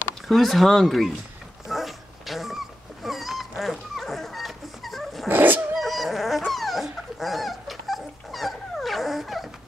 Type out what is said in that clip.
Who's hungry?